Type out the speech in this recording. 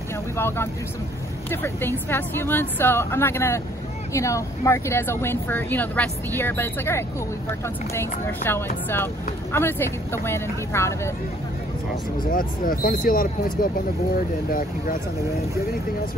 You know, we've all gone through some different things past few months, so I'm not gonna, you know, mark it as a win for, you know, the rest of the year, but it's like, all right, cool, we've worked on some things and they're showing, so I'm gonna take the win and be proud of it. That's awesome. It was a lot fun to see a lot of points go up on the board, and congrats on the win. Do you have anything else?